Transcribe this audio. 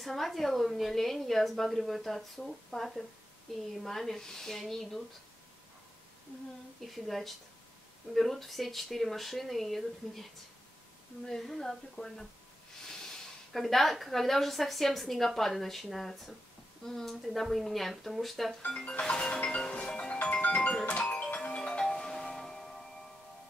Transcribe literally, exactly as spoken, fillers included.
Сама делаю, мне лень, я сбагриваю это отцу, папе и маме, и они идут Мгм. И фигачат. Берут все четыре машины и едут менять. Блин, ну да, прикольно. Когда, когда уже совсем снегопады начинаются, Мгм. Тогда мы и меняем, потому что.